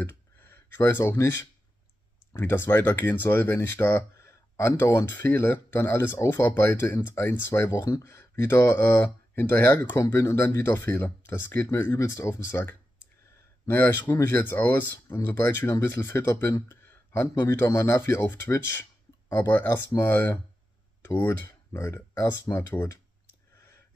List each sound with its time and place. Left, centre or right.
0.7 s speech: left
1.0 s speech: left